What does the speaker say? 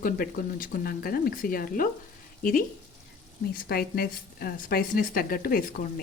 పెట్టుకొని ఉంచుకున్నాం కదా మిక్సీ జార్లో, ఇది మీ స్పైసీనెస్ తగ్గట్టు వేసుకోండి.